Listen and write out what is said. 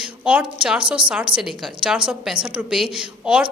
और 460 से लेकर 465 रुपये और।